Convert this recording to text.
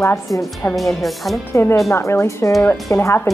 Lab students coming in who are kind of timid, not really sure what's going to happen.